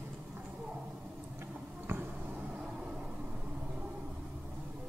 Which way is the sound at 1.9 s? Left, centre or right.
Right.